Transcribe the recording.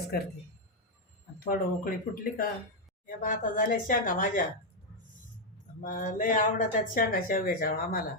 करते आणि थोडं उकळी फुटली का या बा आता झाल्या शेंगा माझ्या. लय आवडतात शेंगा शेवग्याच्या आम्हाला.